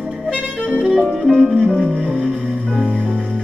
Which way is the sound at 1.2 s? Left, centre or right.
Centre.